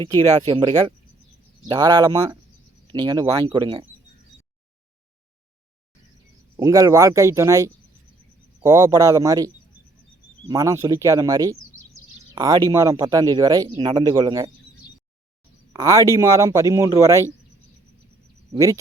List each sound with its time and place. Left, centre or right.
0.0 s speech: centre
6.6 s speech: centre
10.5 s speech: centre
15.7 s speech: centre
18.5 s speech: centre